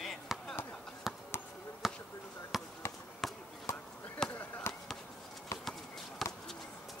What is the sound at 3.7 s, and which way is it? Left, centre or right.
Basketball bounce, left.